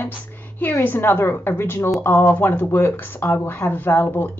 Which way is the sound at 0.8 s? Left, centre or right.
Left.